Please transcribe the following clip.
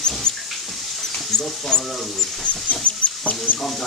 Und das war ja gut. Also kommt.